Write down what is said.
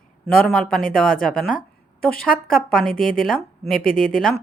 Normal পানি দেওয়া যাবে না। তো 7 কাপ পানি দিয়ে দিলাম, মেপে দিয়ে দিলাম।